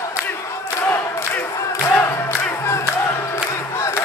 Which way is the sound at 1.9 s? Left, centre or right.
Left.